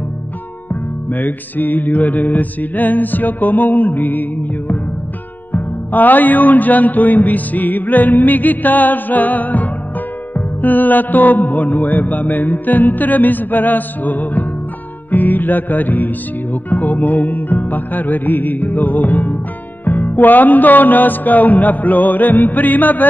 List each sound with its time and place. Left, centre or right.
1.1 s music: left